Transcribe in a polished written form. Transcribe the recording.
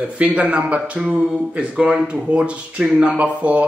Finger number 2 is going to hold string number 4.